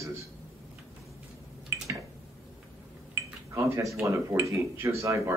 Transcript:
Contest 1 of 14, Josiah.